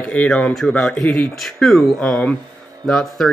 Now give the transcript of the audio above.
8 ohm to about 82 ohm, not